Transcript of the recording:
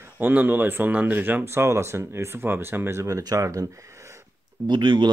Ondan dolayı sonlandıracağım. Sağ olasın Yusuf abi, sen bizi böyle çağırdın. Bu duyguları.